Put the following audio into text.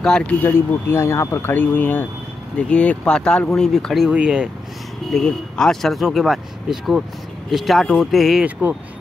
प्रकार की जड़ी बूटियां यहाँ पर खड़ी हुई हैं। देखिए एक पाताल गुणी भी खड़ी हुई है। लेकिन आज सरसों के बाद इसको स्टार्ट होते ही इसको।